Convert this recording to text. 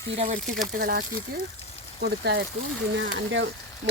ചീര വലിച്ച് കെട്ടുകളാക്കിയിട്ട് കൊടുത്തയക്കും. പിന്നെ എന്റെ.